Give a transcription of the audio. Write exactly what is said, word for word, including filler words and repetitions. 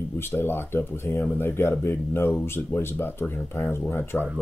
We stay locked up with him, and they've got a big nose that weighs about three hundred pounds. We're going to try to